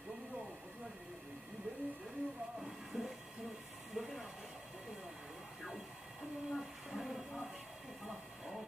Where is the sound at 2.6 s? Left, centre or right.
Centre.